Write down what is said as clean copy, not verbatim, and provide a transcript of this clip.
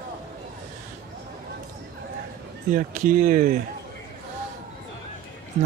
E aqui na